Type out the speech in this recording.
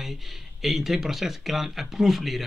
Ay intay process galaan approve la yidhaahdo.